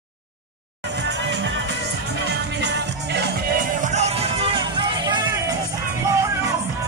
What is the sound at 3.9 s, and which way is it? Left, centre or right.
Music, right.